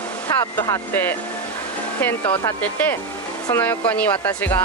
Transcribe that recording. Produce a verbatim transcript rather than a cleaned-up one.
タープ張ってテントを立てて、その横に私が。